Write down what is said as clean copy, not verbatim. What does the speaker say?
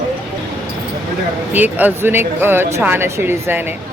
ही एक अजून एक छान अशी डिझाईन आहे.